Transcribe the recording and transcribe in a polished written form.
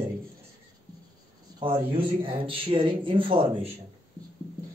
For using and sharing information.